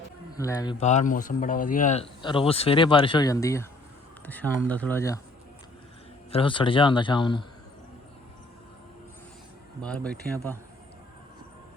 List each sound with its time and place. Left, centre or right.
0.3 s speech: centre
6.3 s speech: centre
9.8 s speech: centre